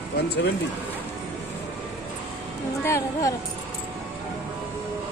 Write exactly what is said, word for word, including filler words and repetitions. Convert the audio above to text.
One seventy. ଧର ଧର।